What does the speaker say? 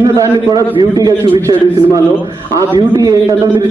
దాన్ని కూడా బ్యూటీగా చూపించాడు ఈ సినిమాలో. ఆ బ్యూటీ ఏంటంటే మీరు.